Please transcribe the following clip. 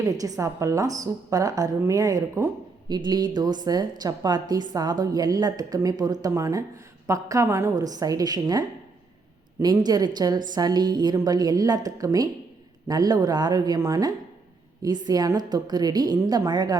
வச்சு சாப்பிட்லாம். சூப்பராக அருமையாக இருக்கும். இட்லி, தோசை, சப்பாத்தி, சாதம் எல்லாத்துக்குமே பொருத்தமான பக்காவான ஒரு சைடிஷ்ஷுங்க. நெஞ்செரிச்சல், சளி, இரும்பல் எல்லாத்துக்குமே நல்ல ஒரு ஆரோக்கியமான ஈஸியான தொக்கு ரெடி. இந்த மழை கால.